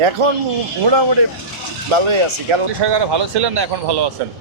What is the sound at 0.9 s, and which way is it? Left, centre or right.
Speech, right.